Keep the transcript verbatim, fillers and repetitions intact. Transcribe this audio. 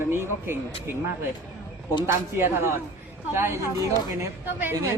นี้ก็เก่งเก่งมากเลย ผมตามเชียร์ตลอด ใช่ยินดีก็เป็น ก็เป็นเหมือน